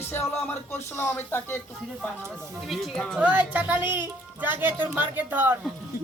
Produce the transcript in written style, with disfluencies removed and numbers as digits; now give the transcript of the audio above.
সে হলো আমার কৌশল, আমি তাকে একটু ফিরে পাই। তুমি ঠিক আছে। ওই চাটালি, জাগে তোর মার্কেট ধর।